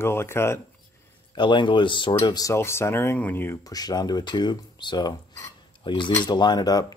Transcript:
I cut. L-angle is sort of self-centering when you push it onto a tube, so I'll use these to line it up.